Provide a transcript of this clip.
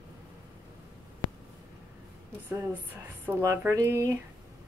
This is Celebrity.